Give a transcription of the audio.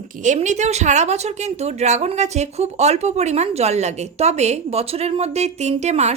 এমনিতেও সারা বছর কিন্তু ড্রাগন গাছে খুব অল্প পরিমাণ জল লাগে, তবে বছরের মধ্যে 3টে মাস।